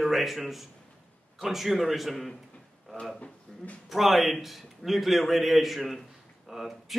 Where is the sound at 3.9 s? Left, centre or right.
Centre.